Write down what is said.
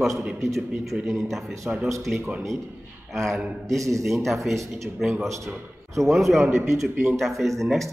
Us to the P2P trading interface. So I just click on it, and this is the interface it will bring us to. So once we are on the P2P interface, the next